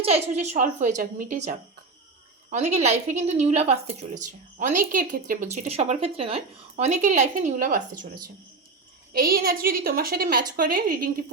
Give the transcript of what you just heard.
চাইছো যে সলভ হয়ে যাক, মিটে যাক। অনেকের লাইফে কিন্তু নিউ লাভ আসতে চলেছে। অনেকের ক্ষেত্রে বলছি, এটা সবার ক্ষেত্রে নয়, অনেকের লাইফে নিউ লাভ আসতে চলেছে। এই এনার্জি যদি তোমার সাথে ম্যাচ করে, রিডিংটি।